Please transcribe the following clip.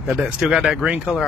Still got that green color.